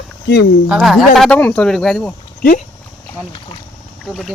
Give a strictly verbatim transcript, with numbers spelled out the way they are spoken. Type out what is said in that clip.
কি? কাকা, এক টাকা দেবো, তোর বেটি বিয়া দিব। কি? মানে তোর- তোর বেটি।